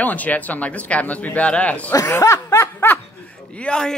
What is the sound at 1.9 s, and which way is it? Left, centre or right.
Speech, left.